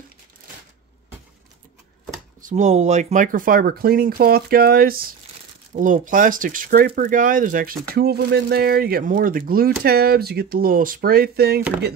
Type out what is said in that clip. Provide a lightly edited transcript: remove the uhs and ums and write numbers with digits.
Some little like microfiber cleaning cloth guys. A little plastic scraper guy. There's actually two of them in there. You get more of the glue tabs. You get the little spray thing for getting